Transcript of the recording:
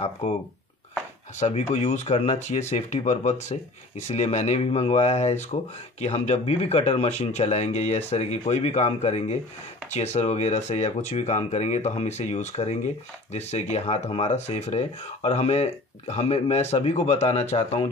आपको सभी को यूज़ करना चाहिए सेफ्टी पर्पज़ से, इसलिए मैंने भी मंगवाया है इसको कि हम जब भी कटर मशीन चलाएंगे या इस तरह की कोई भी काम करेंगे, चेसर वगैरह से या कुछ भी काम करेंगे तो हम इसे यूज़ करेंगे, जिससे कि हाथ हमारा सेफ रहे। और हमें मैं सभी को बताना चाहता हूँ।